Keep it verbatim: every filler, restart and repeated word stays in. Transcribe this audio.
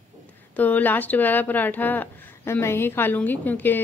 तो लास्ट वाला पराठा मैं ही खा लूँगी क्योंकि।